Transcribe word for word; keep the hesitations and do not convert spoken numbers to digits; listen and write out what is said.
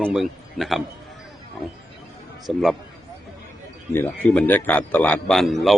ลองเบิ่งนะครับ เอา สำหรับ นี่แหละคือบรรยากาศตลาดบ้านเรา